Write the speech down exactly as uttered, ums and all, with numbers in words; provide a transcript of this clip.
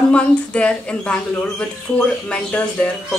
One month there in Bangalore with four mentors there for.